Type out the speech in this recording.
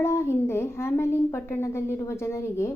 ಬಹಳ ಹಿಂದೆ ಹ್ಯಾಮೆಲಿನ್ ಪಟ್ಟಣದಲ್ಲಿರುವ ಜನರಿಗೆ.